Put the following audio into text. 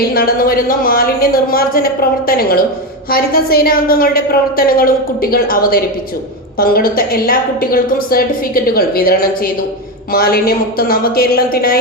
നടന്നുവരുന്ന മാലിന്യ നിർമ്മാർജ്ജന പ്രവർത്തനങ്ങളും ഹരിതസേനാംഗങ്ങളുടെ പ്രവർത്തനങ്ങളും കുട്ടികൾ അവതരിപ്പിച്ചു. പങ്കെടുത്ത എല്ലാ കുട്ടികൾക്കും സർട്ടിഫിക്കറ്റുകൾ വിതരണം ചെയ്തു. മാലിന്യമുക്ത നവകേരളത്തിനായി.